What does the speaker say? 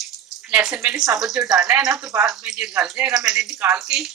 लहसुन मैंने साबुत जो डाला है ना, तो बाद में ये गल जाएगा। मैंने निकाल के।